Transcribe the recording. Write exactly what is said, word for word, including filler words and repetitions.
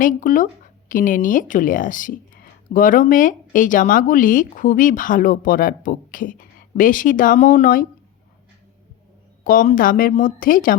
অনেকগুলো কিনে নিয়ে চলে আসি। গরমে এই জামাগুলি খুবই ভালো পরার পক্ষে, বেশি দামও নয়, কম দামের মধ্যেই জামা।